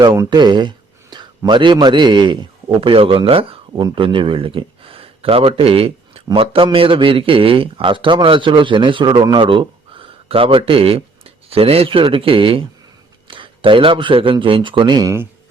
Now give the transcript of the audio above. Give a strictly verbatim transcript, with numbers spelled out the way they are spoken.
ఉంటే మరీ మరీ ఉపయోగంగా ఉంటుంది వీళ్ళకి. కాబట్టి మొత్తం మీద వీరికి అష్టమ రాశిలో శనేశ్వరుడు ఉన్నాడు. కాబట్టి శనేశ్వరుడికి తైలాభిషేకం చేయించుకొని.